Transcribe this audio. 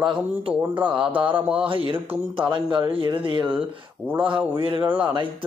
உலகம் தோன்ற ஆதாரமாக இருக்கும் தலங்கள் இறுதியில் உலக உயிர்கள் அனைத்து.